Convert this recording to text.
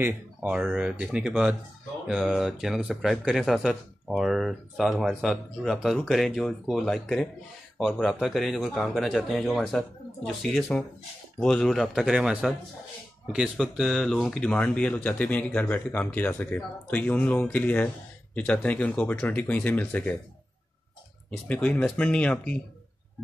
और देखने के बाद चैनल को सब्सक्राइब करें साथ साथ, और साथ हमारे साथ ज़रूर रब्ता ज़रूर करें, जो इसको लाइक करें और वो रब्ता करें, जो कोई काम करना चाहते हैं, जो हमारे साथ जो सीरियस हों वो ज़रूर रब्ता करें हमारे साथ, क्योंकि इस वक्त लोगों की डिमांड भी है, लोग चाहते भी हैं कि घर बैठ के काम किया जा सके। तो ये उन लोगों के लिए है जो चाहते हैं कि उनको अपॉर्चुनिटी कहीं से मिल सके। इसमें कोई इन्वेस्टमेंट नहीं है आपकी।